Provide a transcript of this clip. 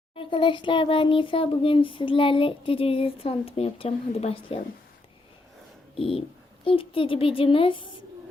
Arkadaşlar, ben Nisa. Bugün sizlerle cici bici tanıtımı yapacağım. Hadi başlayalım. İlk cici bicimiz.